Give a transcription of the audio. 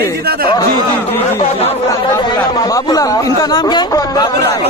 जी जी जी जी बाबूलाल, इनका नाम क्या है? बाबूलाल।